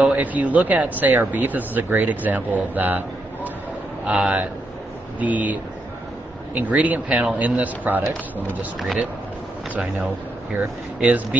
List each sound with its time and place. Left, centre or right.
0.0 s speech: centre
4.0 s speech: centre
11.0 s speech: centre